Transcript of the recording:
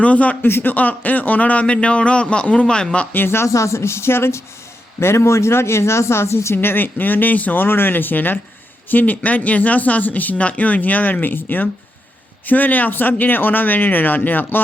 Rosart üçlü attı. Ona rağmen Leonard bak vurmayın bak, ceza sahası dışı challenge. Benim oyuncular ceza sahası içinde bekliyor. Neyse, olur öyle şeyler. Şimdi ben ceza sahası dışındaki oyuncuya vermek istiyorum. Şöyle yapsam yine ona verir herhalde. Yapma.